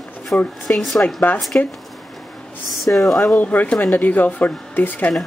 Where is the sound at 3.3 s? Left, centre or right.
Left.